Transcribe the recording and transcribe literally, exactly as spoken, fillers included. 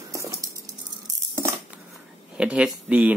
เอช เอช ดี.